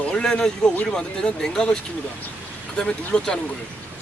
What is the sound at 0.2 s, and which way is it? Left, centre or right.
Speech, centre.